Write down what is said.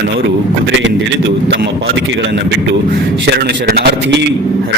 ಅವರು ಕುದುರೆಯಿಂದಿಳಿದು ತಮ್ಮ ಪಾದುಕೆಗಳನ್ನು ಬಿಟ್ಟು ಶರಣು ಶರಣಾರ್ಥಿ. ಹರ.